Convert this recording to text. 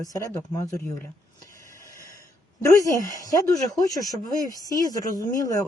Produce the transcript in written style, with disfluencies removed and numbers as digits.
Осередок Мазур Юля. Друзі, я дуже хочу, щоб ви всі зрозуміли.